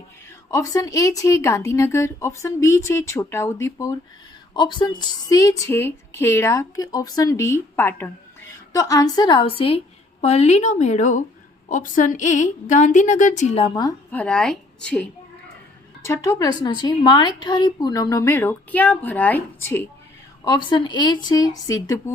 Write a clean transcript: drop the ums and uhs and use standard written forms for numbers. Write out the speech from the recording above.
Option A છે Gandhinagar, option B છે Chhota Udepur, option C છે ખેડા કે ઓપ્શન ડી પાટણ. તો આન્સર આવશે પલ્લીનો મેળો ઓપ્શન એ ગાંધીનગર જિલ્લામાં ભરાય છે. છઠ્ઠો પ્રશ્ન છે, માણેકઠારી પૂનમનો મેળો ક્યાં ભરાય છે? ઓપ્શન એ છે સિદ્ધપુર.